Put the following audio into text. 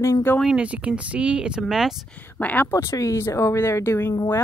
Going, as you can see, it's a mess. My apple trees are over there doing well.